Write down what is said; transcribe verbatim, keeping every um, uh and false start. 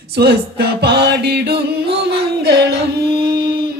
സ്വസ്ഥ പാടിടുന്നു മംഗളം.